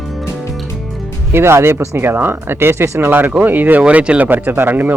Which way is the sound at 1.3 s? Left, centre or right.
Right.